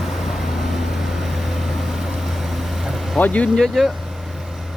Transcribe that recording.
ขอยืนเยอะๆ